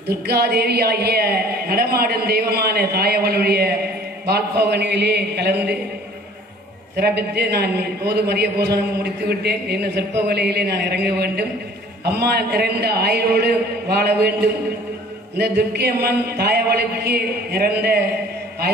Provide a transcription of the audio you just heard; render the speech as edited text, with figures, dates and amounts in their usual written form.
துர்காதேவியாகிய நடமாடும் தெய்வமான தாயவளுடைய வாழ்பவனிலே கலந்து சிறப்பித்து நான் இப்போது மதிய போசனம் முடித்து விட்டேன். இன்னும் சிற்ப வேலையிலே நான் இறங்க வேண்டும். அம்மா நிறைந்த ஆயுளோடு வாழ வேண்டும். இந்த துர்க்கை அம்மன் தாயவளுக்கு நிறைந்த.